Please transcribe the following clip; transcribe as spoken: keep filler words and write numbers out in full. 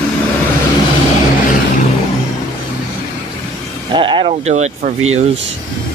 I, I don't do it for views.